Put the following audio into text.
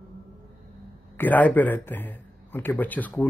किराए पे रहते हैं, उनके बच्चे स्कूल।